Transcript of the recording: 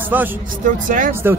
16 96.